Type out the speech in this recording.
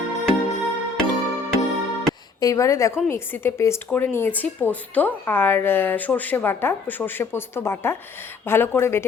এইবারে দেখো মিক্সিতে পেস্ট করে নিয়েছি পোস্ত আর সর্ষে বাটা, সর্ষে পোস্ত বাটা ভালো করে বেটে।